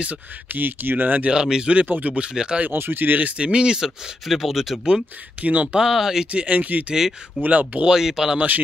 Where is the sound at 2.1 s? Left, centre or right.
Right.